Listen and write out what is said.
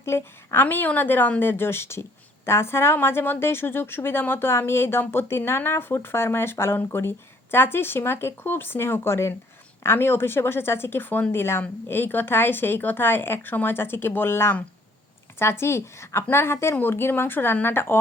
থাকলে আমিই ওনাদের অন্ধের জ্যোষ্ঠী। তাছাড়াও মাঝে মধ্যেই সুযোগ সুবিধা মতো আমি এই দম্পতির নানা ফুট ফারমায়েশ পালন করি। চাচি সীমাকে খুব স্নেহ করেন। আমি অফিসে বসে চাচিকে ফোন দিলাম। এই কথায় সেই কথায় এক সময় চাচিকে বললাম, চাচি, আপনার হাতের মুরগির মাংস রান্নাটা।